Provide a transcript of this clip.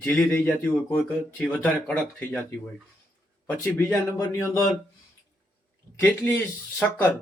ઢીલી રહી જતી હોય, કોઈથી વધારે કડક થઈ જતી હોય. પછી બીજા નંબરની અંદર કેટલી શક્કર.